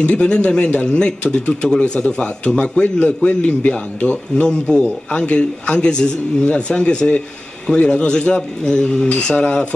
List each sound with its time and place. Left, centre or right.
0.0 s a man's voice: left